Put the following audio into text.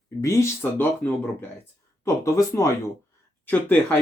Більш садок не обробляється. Тобто весною чоти хай.